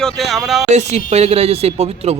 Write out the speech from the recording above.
আমরা এসেছি প্রয়াগরাজের সেই পবিত্র।